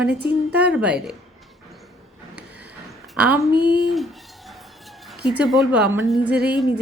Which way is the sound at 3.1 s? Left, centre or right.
Centre.